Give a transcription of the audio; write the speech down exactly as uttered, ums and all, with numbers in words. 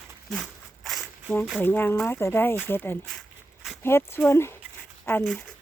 ย่างไปย่างมาก็ได้เฮ็ดอัน เฮ็ดส่วน อัน